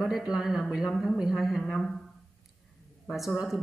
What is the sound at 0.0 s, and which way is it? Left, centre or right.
Speech, centre.